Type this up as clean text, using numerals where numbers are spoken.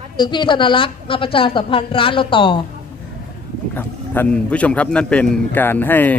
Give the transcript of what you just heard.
ถึงพี่ธนรักษ์มาประชาสัมพันธ์ร้านเราต่อ ครับท่านผู้ชมครับนั่นเป็นการให้